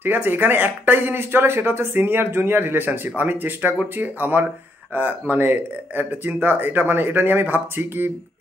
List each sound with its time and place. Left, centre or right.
0.0 s speech: right